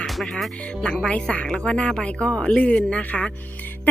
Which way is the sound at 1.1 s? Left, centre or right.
Left.